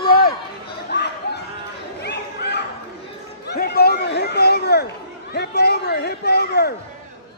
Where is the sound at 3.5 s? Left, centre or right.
Left.